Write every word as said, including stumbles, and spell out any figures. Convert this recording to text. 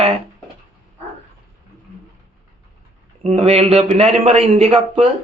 World കപ്പിന്റെ കാര്യം പറ. India cup.